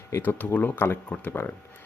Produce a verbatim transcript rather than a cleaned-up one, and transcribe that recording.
এই তথ্যগুলো কালেক্ট করতে পারেন।